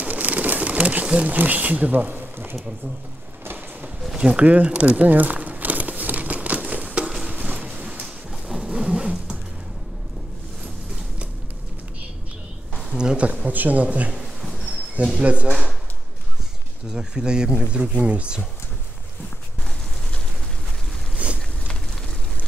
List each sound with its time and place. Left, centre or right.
0.0 s pigeon: right
4.2 s crumpling: right
7.2 s a sound: right
8.5 s zipper: centre
12.9 s a sound: centre
13.5 s a man's voice: right
15.2 s a man's voice: right
16.9 s speech: centre
21.2 s boat: right